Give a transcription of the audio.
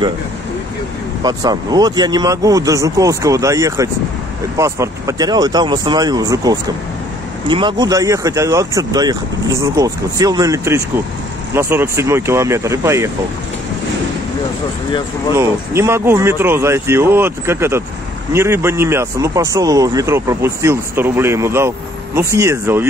Пацан, вот я не могу до Жуковского доехать, паспорт потерял и там восстановил в Жуковском. Не могу доехать, а что доехать до Жуковского? Сел на электричку на 47-й километр и поехал. Ну, не могу в метро зайти, вот как этот, ни рыба, ни мясо. Ну, пошел его в метро, пропустил, 100 рублей ему дал. Ну, съездил.